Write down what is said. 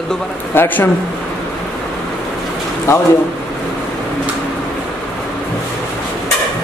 दोबारा। एक्शन। आओ जी।